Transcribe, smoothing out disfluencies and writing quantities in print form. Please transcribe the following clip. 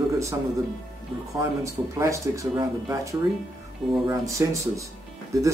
Look at some of the requirements for plastics around the battery or around sensors. Did this